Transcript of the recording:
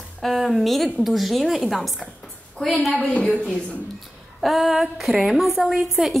Midi dužine i damska. Koji je najbolji beauty izum? Krema za lice i